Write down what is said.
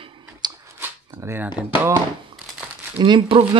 Tanggalin natin to. In-improve na.